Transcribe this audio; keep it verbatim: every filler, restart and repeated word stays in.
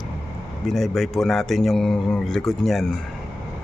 Binaybay po natin yung likod niyan.